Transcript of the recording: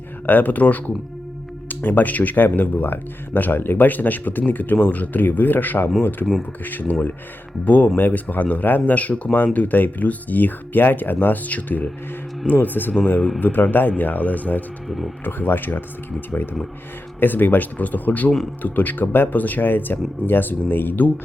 Потрошку. Я бачу чувачка, і мене вбивають. На жаль, як бачите, наші противники отримали вже 3 виграша, а ми отримуємо поки що 0. Бо ми якось погано граємо нашою командою, та й плюс їх 5, а нас 4. Ну, це все одно не виправдання, але, знаєте, типу, ну, трохи важче грати з такими тімейтами. Я собі, як бачите, просто ходжу, тут точка Б позначається, я собі на неї йду.